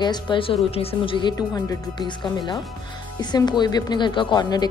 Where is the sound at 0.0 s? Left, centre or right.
Centre.